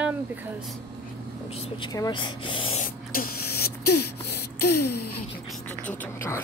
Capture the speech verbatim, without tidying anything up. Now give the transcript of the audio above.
Because I just switch cameras.